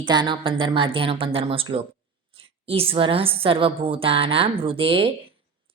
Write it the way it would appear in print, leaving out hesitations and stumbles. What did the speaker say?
ગીતાનો 15મા અધ્યાયનો 15મો શ્લોક. ઈશ્વર સર્વભૂતાનામ હૃદય.